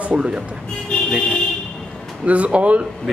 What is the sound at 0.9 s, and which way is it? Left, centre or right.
Vehicle, centre.